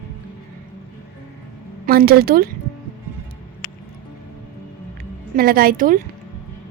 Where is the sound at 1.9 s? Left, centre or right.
Right.